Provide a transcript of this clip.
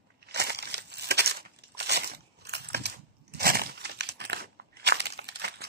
(no speech)